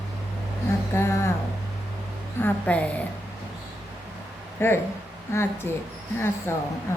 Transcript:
59 58เฮ้ย57 52